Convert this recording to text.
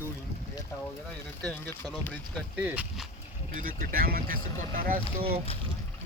ಹಿಂಗೆ ಕ್ರಿಯೇಟ್ ಆಗೋಗ್ಯದ. ಇದಕ್ಕೆ ಹಿಂಗೆ ಚಲೋ ಬ್ರಿಡ್ಜ್ ಕಟ್ಟಿ ಇದಕ್ಕೆ ಡ್ಯಾಮ್ ಅಂತ ಹೆಸರು ಕೊಟ್ಟಾರ. ಸೊ.